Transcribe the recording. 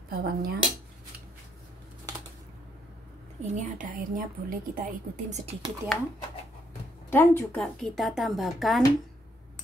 Bawangnya. Ini ada airnya, boleh kita ikutin sedikit ya. Dan juga kita tambahkan.